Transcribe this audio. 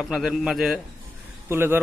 আপনাদের মাঝে তুলে ধরব।